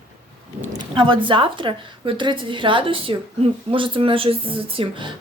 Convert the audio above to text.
А от завтра буде 30 градусів, ну, може, це мене щось з цим.